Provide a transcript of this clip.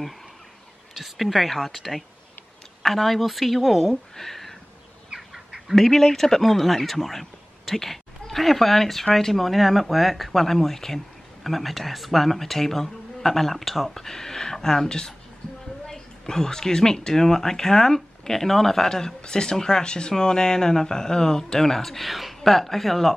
Just been very hard today. And I will see you all maybe later, but more than likely tomorrow. Take care. Hi everyone, it's Friday morning. I'm at work. Well, I'm working. I'm at my desk. Well, I'm at my table, at my laptop. Just, oh, excuse me, doing what I can. Getting on. I've had a system crash this morning and I've had, oh, don't ask. But I feel a lot